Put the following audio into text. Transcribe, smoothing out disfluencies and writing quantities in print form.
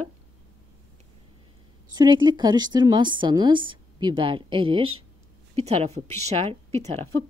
Sürekli karıştırmazsanız biber erir. Bir tarafı pişer, bir tarafı